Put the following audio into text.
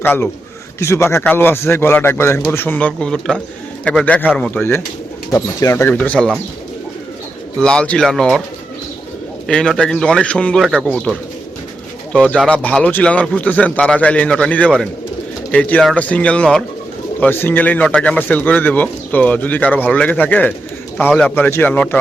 কালো, কিছু পাখা কালো আছে। গলাটা একবার দেখেন কত সুন্দর কবুতরটা, একবার দেখার মতো। এই যে আপনার চিলানোটাকে ভিতরে ছাড়লাম, লাল চিলা নর। এই নরটা কিন্তু অনেক সুন্দর একটা কবুতর। তো যারা ভালো চিলানর খুঁজতেছেন তারা চাইলে এই নরটা নিতে পারেন। এই চিলানোটা সিঙ্গেল নর, তো সিঙ্গেল এই নরটাকে আমরা সেল করে দেবো। তো যদি কারো ভালো লেগে থাকে তাহলে আপনার এই চিলা নরটা।